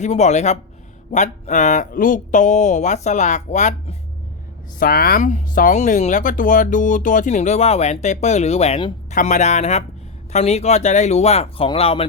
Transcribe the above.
ที่ผมบอกเลยครับ วัด ลูกโต วัดสลากวัด 3 2 1 แล้วก็ตัวดูตัวที่ 1 ด้วยว่าแหวน taper หรือแหวนธรรมดานะครับ เท่านี้ก็จะได้รู้ว่าของเรามัน